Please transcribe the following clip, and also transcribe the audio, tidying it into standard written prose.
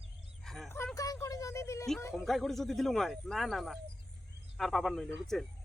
হ্যাঁ। খমকাই করে যদি দিলে। কি খমকাই করে যদি দিলুম হয়? না না না, আর পাবার নইলে, বুঝছেন?